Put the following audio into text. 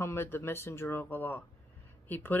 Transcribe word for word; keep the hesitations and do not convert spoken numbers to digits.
Muhammad the Messenger of Allah. He put